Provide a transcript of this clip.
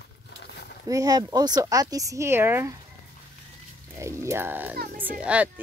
We have also atis here. Ayan, si Ate.